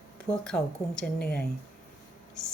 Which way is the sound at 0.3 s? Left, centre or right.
Centre.